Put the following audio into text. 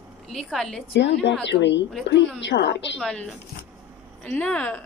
ልካለች። ማንም አያውቅም። ሁለቱም ነው የምታውቁት ማለት ነው እና።